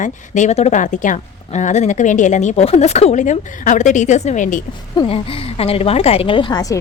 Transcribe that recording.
ദൈവത്തോട് പ്രാർത്ഥിക്കാം. അത് നിനക്ക് വേണ്ടിയല്ല, നീ പോകുന്ന സ്കൂളിനും അവിടുത്തെ ടീച്ചേഴ്സിനും വേണ്ടി. അങ്ങനെ ഒരുപാട് കാര്യങ്ങൾ ആശ.